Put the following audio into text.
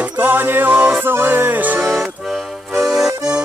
Никто не услышит.